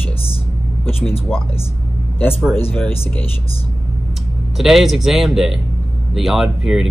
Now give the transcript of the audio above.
Which means wise. Desper is very sagacious. Today is exam day. The odd period.